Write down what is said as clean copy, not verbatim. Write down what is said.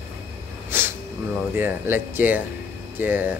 Mlô dia le che, che.